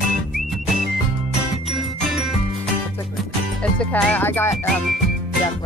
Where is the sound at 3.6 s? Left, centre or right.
Centre.